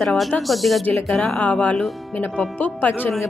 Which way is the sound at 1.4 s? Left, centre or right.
Left.